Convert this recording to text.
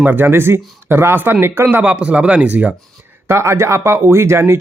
مر جاندے سی، راستہ نکلن دا واپس لبھدا نہیں سیگا۔ تاں اج آپاں اوہی جانی۔